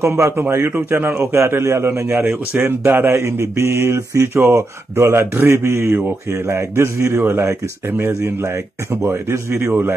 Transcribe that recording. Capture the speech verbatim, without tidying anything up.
Come back to my YouTube channel. Okay, I tell you alone nyare Hussein Dada in the bill feature Dollar Drippy. Okay, like this video, like, is amazing. Like, boy, this video, like.